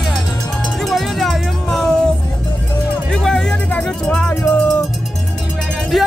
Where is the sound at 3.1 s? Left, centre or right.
Centre.